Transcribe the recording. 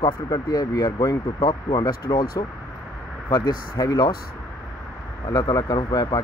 After करती है। We are going to talk to ambassador also for this heavy loss. अल्लाह ताला करम।